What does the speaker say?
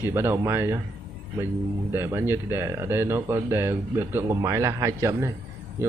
Chỉ bắt đầu may nhá. Mình để bao nhiêu thì để. Ở đây nó có để biểu tượng của máy là hai chấm này. Nhưng